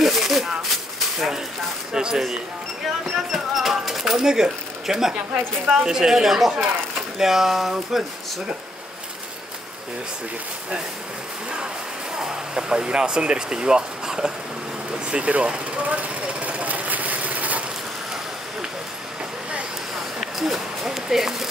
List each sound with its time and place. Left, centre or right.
0.0 s a sound: centre
3.2 s bird: centre
5.7 s speech: centre
12.2 s speech: centre
15.0 s vehicle: right
20.2 s a sound: centre